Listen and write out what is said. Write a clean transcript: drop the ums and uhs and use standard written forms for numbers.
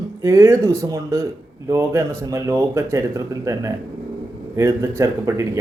7 ദിവസം കൊണ്ട് ലോക എന്ന സിനിമ ലോക ചരിത്രത്തിൽ തന്നെ എഴുതി ചേർക്കപ്പെട്ടിരിക്കുകയാണ്.